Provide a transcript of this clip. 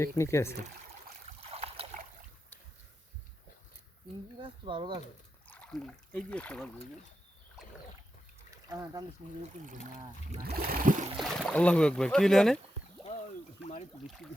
Technique আছে। চিংড়ি মাছ তো ভালো আছে। এই দিয়ে একটা বাজবে। হ্যাঁ, টান। না। আল্লাহু আকবার, কি হলো? মারি তো।